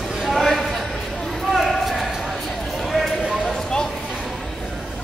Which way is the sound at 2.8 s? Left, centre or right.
Centre.